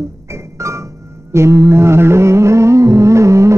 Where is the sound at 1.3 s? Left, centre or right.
Right.